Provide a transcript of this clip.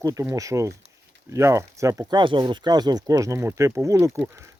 Тому що я це показував, розказував кожному типу вулику.